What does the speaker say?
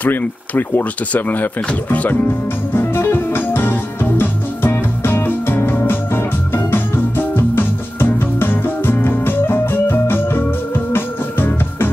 3 3/4 to 7.5 inches per second.